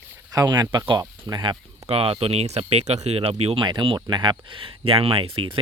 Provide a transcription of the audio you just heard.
เข้างานประกอบนะครับ ก็ตัวนี้สเปคก็คือเราบิ้วใหม่ทั้งหมดนะครับ ยางใหม่4เส้น